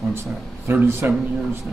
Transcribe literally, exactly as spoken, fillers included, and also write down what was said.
What's that, thirty-seven years now?